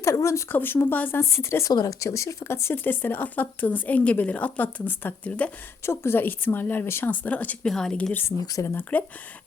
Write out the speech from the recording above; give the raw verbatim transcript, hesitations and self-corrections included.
Jüpiter Uranüs kavuşumu bazen stres olarak çalışır fakat stresleri atlattığınız, engebeleri atlattığınız takdirde çok güzel ihtimaller ve şanslara açık bir hale gelirsin yükselen akrep.